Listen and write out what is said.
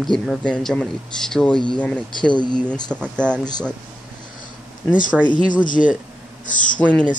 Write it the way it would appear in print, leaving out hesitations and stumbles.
Getting revenge. I'm gonna destroy you. I'm gonna kill you and stuff like that. I'm just like, in this rate, he's legit swinging his